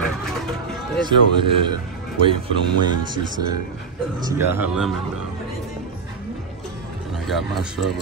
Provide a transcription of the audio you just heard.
She over here waiting for them wings, she said. She got her lemon though. And I got my strawberry.